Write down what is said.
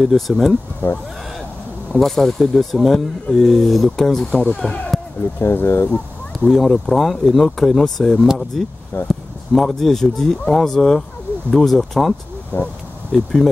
2 semaines. Ouais. On va s'arrêter 2 semaines et le 15 août, on reprend. Le 15 août. Oui, on reprend. Et notre créneau, c'est mardi. Ouais. Mardi et jeudi, 11h, 12h30. Ouais. Et puis